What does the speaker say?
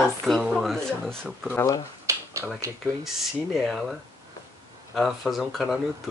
Então, você nasceu pronta. Ela quer que eu ensine ela a fazer um canal no YouTube.